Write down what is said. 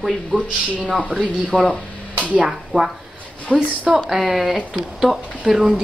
Quel goccino ridicolo di acqua. Questo è tutto per l'11.